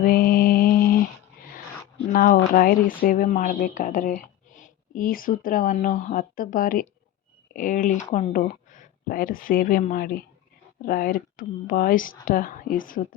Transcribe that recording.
ನಾವು ರಾಯರಿಗೆ ಸೇವೆ ಮಾಡಬೇಕಾದ್ರೆ ಈ ಸೂತ್ರವನ್ನು 10 ಬಾರಿ ಹೇಳಿಕೊಂಡು ರಾಯರ ಸೇವೆ ಮಾಡಿ. ರಾಯರಿಗೆ ತುಂಬ ಇಷ್ಟ ಈ ಸೂತ್ರ.